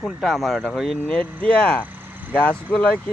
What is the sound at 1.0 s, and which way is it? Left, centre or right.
Speech, centre.